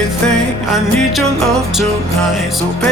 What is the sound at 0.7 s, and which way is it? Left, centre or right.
Music, centre.